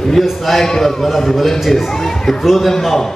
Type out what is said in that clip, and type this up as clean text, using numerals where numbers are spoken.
U.S. Naik was one of the volunteers to throw them out.